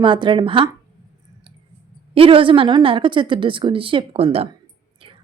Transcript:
మాత్రే నమః. ఈరోజు మనం నరక చతుర్దశి గురించి చెప్పుకుందాం.